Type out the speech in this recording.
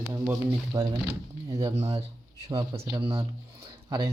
Bobbin নিতে পারবেন। এই যে আপনার 5.25 আপনার 2.5।